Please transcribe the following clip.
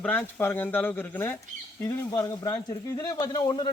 Branch பாருங்கள் எந்த அளவுக்கு இருக்குன்னு. இதுலேயும் பாருங்கள் பிரான்ச் இருக்குது. இதுலேயும் பார்த்தீங்கன்னா 1